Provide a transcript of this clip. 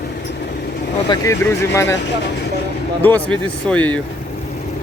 Отакий, друзі, в мене досвід із соєю.